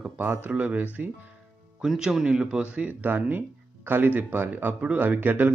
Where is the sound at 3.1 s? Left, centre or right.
Right.